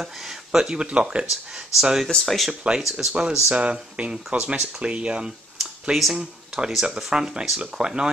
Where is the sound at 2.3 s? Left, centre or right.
Centre.